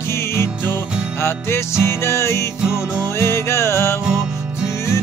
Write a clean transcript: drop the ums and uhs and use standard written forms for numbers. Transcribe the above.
きっと果てしないその笑顔。ずっ